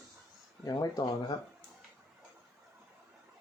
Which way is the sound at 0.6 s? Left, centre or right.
Left.